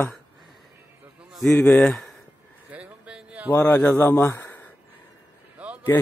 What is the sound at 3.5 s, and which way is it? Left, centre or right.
Speech, centre.